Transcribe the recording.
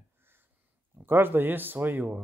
У каждой есть свое.